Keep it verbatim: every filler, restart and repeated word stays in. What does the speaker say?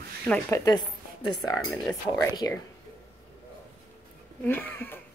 I might put this, this arm in this hole right here.